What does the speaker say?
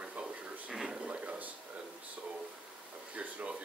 Publishers like us, and so I'm curious to know if